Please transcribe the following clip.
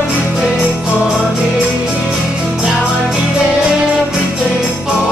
Everything for me. Now I need everything for.